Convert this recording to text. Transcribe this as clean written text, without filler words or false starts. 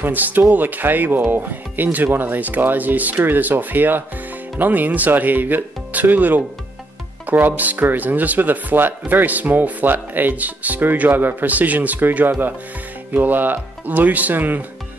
To install the cable into one of these guys, you screw this off here, and on the inside here you've got two little grub screws, and just with a flat, very small flat edge screwdriver, precision screwdriver, you'll loosen